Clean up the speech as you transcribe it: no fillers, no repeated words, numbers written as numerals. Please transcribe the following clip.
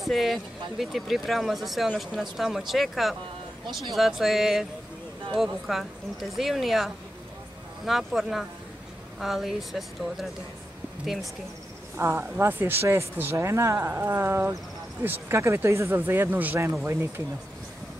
Se biti pripremamo za sve ono što nas tamo čeka, zato je obuka intenzivnija, naporna, ali sve se to odradi timski. A vas je 6 žena, kakav je to izazov za jednu ženu vojnikinju?